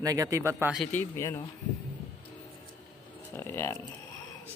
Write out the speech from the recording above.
Negative at positive, yan oh. So, yan.